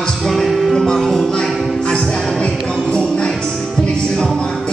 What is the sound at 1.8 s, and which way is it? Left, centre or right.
Music, centre.